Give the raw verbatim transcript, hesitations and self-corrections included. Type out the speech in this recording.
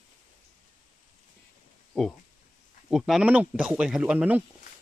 Oh. Oh, naa naman nung. Dako kay haluan manong.